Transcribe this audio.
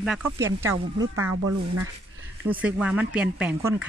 ว่าเขาเปลี่ยนเจ้าหรือเปล่าบ่รู้นะ รู้สึกว่ามันเปลี่ยนแปลงคน